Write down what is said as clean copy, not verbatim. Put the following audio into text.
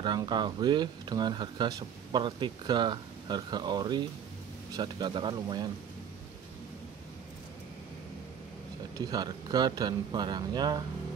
Barang KW dengan harga sepertiga harga ori bisa dikatakan lumayan. Jadi harga dan barangnya.